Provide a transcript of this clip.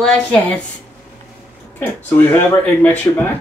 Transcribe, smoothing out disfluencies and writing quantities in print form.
Delicious. Okay, so we have our egg mixture back.